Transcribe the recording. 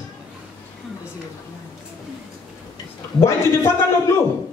Why did the father not know?